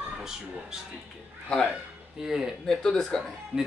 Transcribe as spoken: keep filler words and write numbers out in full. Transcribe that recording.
募集をしていて、はい。でネットですかね。ネ。